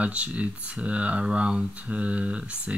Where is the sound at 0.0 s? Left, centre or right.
Right.